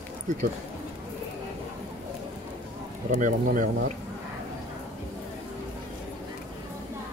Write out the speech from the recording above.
Tücsök. Remélem, nem él már.